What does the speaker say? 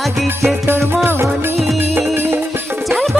ଲାଗିଛେ ତୋର ମୋହନି। ଝାଲ।